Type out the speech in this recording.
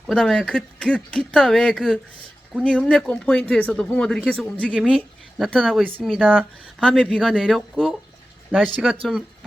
그 다음에 그 기타 외에 그 군위 읍내권 포인트에서도 붕어들이 계속 움직임이 나타나고 있습니다. 밤에 비가 내렸고 날씨가 좀.